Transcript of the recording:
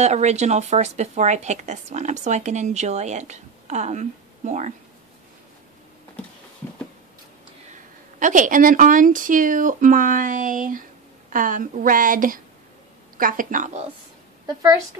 Original first before I pick this one up so I can enjoy it more. Okay, and then on to my red graphic novels. The first